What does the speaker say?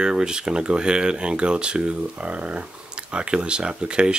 Here we're just going to go ahead and go to our Oculus application.